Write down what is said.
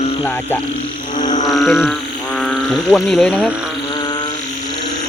น่าจะ เป็น ถุงอ้วนนี่เลยนะครับ